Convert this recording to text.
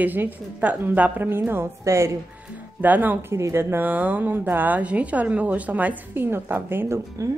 Gente, não dá pra mim não, sério. Dá não, querida. Não, não dá. Gente, olha, meu rosto tá mais fino, tá vendo?